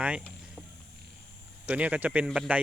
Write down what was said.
ตัวนี้ก็จะเป็นบันได